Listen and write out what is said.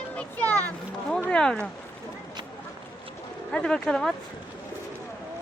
Ne oldu yavrum? Hadi bakalım at.